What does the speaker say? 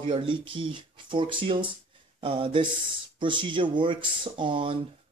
Your leaky fork seals. This procedure works on